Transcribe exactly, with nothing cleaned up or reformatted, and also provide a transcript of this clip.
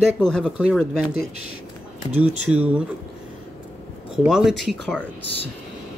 Deck will have a clear advantage due to quality cards.